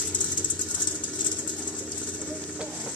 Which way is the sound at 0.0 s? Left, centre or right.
Left.